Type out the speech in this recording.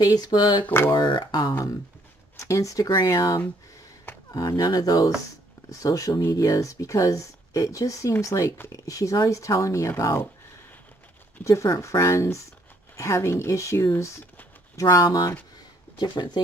Facebook or Instagram, none of those social medias, because it just seems like she's always telling me about different friends having issues, drama, different things.